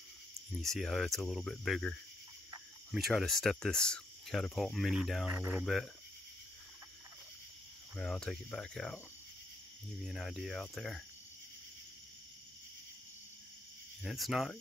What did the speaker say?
And you see how it's a little bit bigger. Let me try to step this Catapult Mini down a little bit. Well, I'll take it back out. Give you an idea out there. And it's not